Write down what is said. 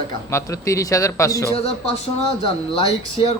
টাকা। মাত্র 30,500। 30,500 না, যান, লাইক শেয়ার।